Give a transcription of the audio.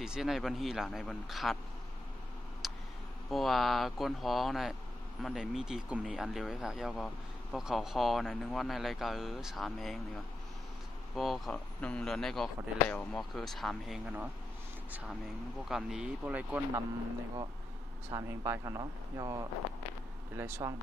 သီႇၸဵတ်းၼႆႉ ပိူၼ်ႈႁိုဝ်လႃႇၼႆ ပိူၼ်ႈၶၢတ်ႈ ပေႃးဝႃႈၵူၼ်းႁေႃႈၼႆႉ မၼ်းတေမီးတီႈၵုမ်ႇၼီႇဢၼ်လဵဝ်ၶႃႈ။ ယဝ်ႉၵေႃႈ ပေႃးၶဝ်ႁေႃႈၼႆ 1 ဝၼ်းၼႆႉ လႆႈၵႃႈ 3000 ၼႆၶႃႈ။ ပေႃးၶဝ် 1 လိူၼ်ၼႆႉၵေႃႈ ၶဝ်တေလႆႈဢဝ်မွၵ်ႈၶိုဝ်း 3000 ၶႃႈၼေႃႈ။ 3000 ပေႃးၵမ်းၼႆႉ ပေႃးလႆႈၵူၼ်းၼမ်ၼႆၵေႃႈ 3000 ပၢႆၶႃႈၼေႃႈ။ ယဝ်ႉ တေလႆႈသွင်ႇ